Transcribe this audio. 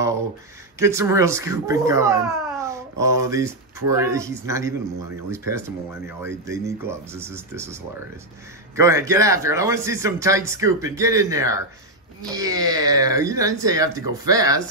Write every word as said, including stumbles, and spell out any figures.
Get some real scooping going. Whoa. Oh, these poor, he's not even a millennial. He's past a millennial. They, they need gloves. This is, this is hilarious. Go ahead, get after it. I want to see some tight scooping. Get in there. Yeah, you didn't say you have to go fast.